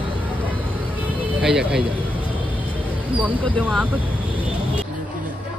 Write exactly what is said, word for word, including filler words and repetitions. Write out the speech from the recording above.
ଖାଇଯା, ଖାଇଯା। ବନ୍ଦ କରିଦେ, ଆଁ।